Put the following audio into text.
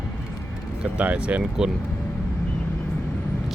กระต่ายแสนกล